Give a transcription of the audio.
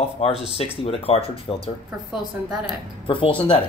Ours is 60 with a cartridge filter. For full synthetic. For full synthetic.